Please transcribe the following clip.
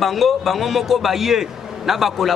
Bango moko baye na bakola.